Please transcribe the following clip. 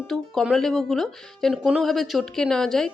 কিন্তু কমলা লেবুগুলো যেন কোনোভাবে চটকে না যায়।